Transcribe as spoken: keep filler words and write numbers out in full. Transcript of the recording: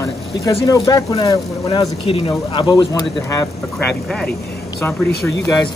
Because, you know, back when I when I was a kid, you know, I've always wanted to have a Krabby Patty. So I'm pretty sure you guys